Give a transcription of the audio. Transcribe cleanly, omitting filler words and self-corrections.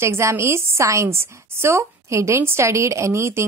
Exam is science. So he didn't studied anything.